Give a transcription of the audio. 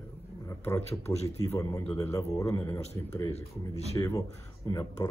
Un approccio positivo al mondo del lavoro nelle nostre imprese. Come dicevo, un